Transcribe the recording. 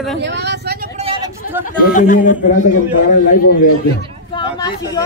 Llevaba sueño, pero ya lo Yo tenía la esperanza que me pagaran el iPhone, fíjate.